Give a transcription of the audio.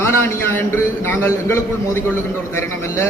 நானா நீயா என்று நாங்கள் எங்களுக்குள் மோதிக்கொள்ளுகின்ற ஒரு தருணம் அல்ல.